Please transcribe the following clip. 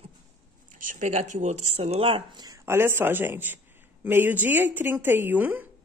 Deixa eu pegar aqui o outro celular. Olha só, gente. Meio-dia e 31.